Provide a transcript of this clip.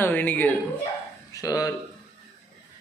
எனக்கு சார்.